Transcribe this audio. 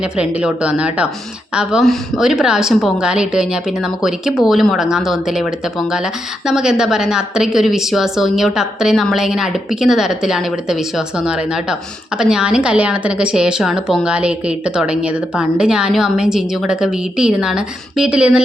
ഫ്രണ്ടിലോട്ട് വന്നു കേട്ടോ. അപ്പം ഒരു പ്രാവശ്യം പൊങ്കാല ഇട്ട് കഴിഞ്ഞാൽ പിന്നെ നമുക്ക് ഒരിക്കൽ പോലും മുടങ്ങാൻ തോന്നത്തില്ല ഇവിടുത്തെ പൊങ്കാല. നമുക്ക് എന്താ പറയുന്നത്, അത്രയ്ക്കൊരു വിശ്വാസവും ഇങ്ങോട്ട് അത്രയും നമ്മളെ ഇങ്ങനെ അടുപ്പിക്കുന്ന തരത്തിലാണ് ഇവിടുത്തെ വിശ്വാസം എന്ന് പറയുന്നത് കേട്ടോ. അപ്പം ഞാനും കല്യാണത്തിനൊക്കെ ശേഷമാണ് പൊങ്കാലയൊക്കെ ഇട്ട് തുടങ്ങിയത്. പണ്ട് ഞാനും അമ്മയും ചിഞ്ചും കൂടെ ഒക്കെ വീട്ടിലിരുന്ന്.